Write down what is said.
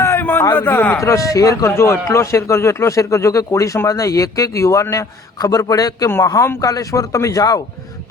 આ વિડીયો મિત્રો શેર કરજો, એટલો શેર કરજો, એટલો શેર કરજો કે કોળી સમાજના એક એક યુવાનને ખબર પડે કે મહામકાલેશ્વર તમે જાઓ.